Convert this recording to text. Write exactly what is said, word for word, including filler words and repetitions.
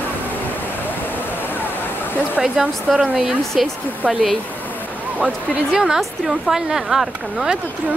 Сейчас пойдем в сторону Елисейских полей. Вот впереди у нас Триумфальная арка, но это триумф.